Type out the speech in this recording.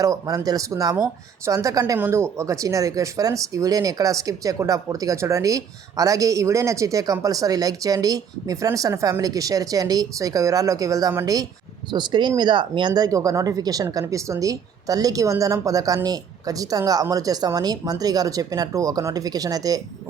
మనం తెలుసుకుందాము. సో అంతకంటే ముందు ఒక చిన్న రిక్వెస్ట్ ఫ్రెండ్స్, ఈ వీడియోని ఎక్కడ స్కిప్ చేయకుండా పూర్తిగా చూడండి. అలాగే ఈ వీడియో నచ్చితే కంపల్సరీ లైక్ చేయండి, మీ ఫ్రెండ్స్ అండ్ ఫ్యామిలీకి షేర్ చేయండి. సో ఇక వివరాల్లోకి వెళ్దామండి. సో స్క్రీన్ మీద మీ అందరికీ ఒక నోటిఫికేషన్ కనిపిస్తుంది. తల్లికి వందనం పథకాన్ని ఖచ్చితంగా అమలు చేస్తామని మంత్రి గారు చెప్పినట్టు ఒక నోటిఫికేషన్ అయితే.